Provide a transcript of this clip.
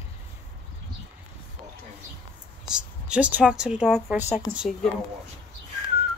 Fucking. Just talk to the dog for a second so you get him.